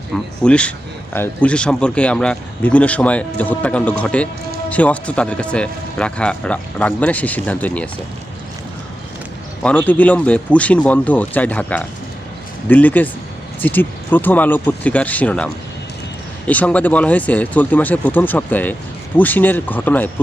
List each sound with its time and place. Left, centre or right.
0.1 s speech: centre
9.6 s speech: centre
16.5 s speech: centre